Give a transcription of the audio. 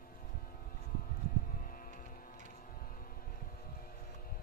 (no speech)